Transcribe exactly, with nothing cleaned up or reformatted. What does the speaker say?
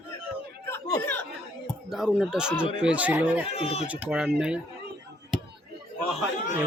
দারুণ একটা সুযোগ পেয়েছিল, কিন্তু কিছু করার নেই।